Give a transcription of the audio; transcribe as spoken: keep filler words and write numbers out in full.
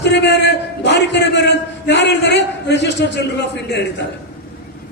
ಬೇರೆ, ಬಾರಿಕರೇ ಬೇರೆ ಅಂತ ಯಾರು ಹೇಳ್ತಾರೆ? Registrar general of India ಹೇಳ್ತಾರೆ.